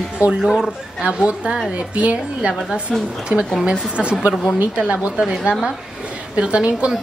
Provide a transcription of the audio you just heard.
Olor a bota de piel, y la verdad sí me convence, está súper bonita la bota de dama, pero también con